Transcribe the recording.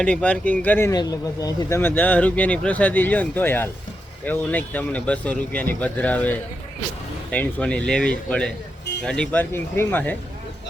ગાડી પાર્કિંગ કરીને એટલે પછી અહીંથી તમે 10 રૂપિયાની પ્રસાદી લ્યો ને તોય હાલ. એવું નહીં કે તમને 200 રૂપિયાની પધરાવે, 300ની લેવી જ પડે. ગાડી પાર્કિંગ ફ્રીમાં છે.